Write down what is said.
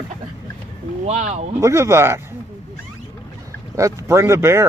Wow. Look at that. That's Brenda Bear.